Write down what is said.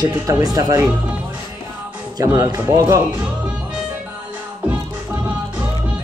C'è tutta questa farina. Mettiamo un altro poco.